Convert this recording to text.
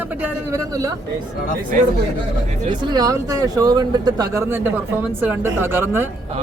പറ്റി ആരും വിവരമൊന്നുമില്ല. ബേസിൽ രാവിലത്തെ ഷോ കണ്ടിട്ട് തകർന്ന്, എന്റെ പെർഫോമൻസ് കണ്ട് തകർന്ന്.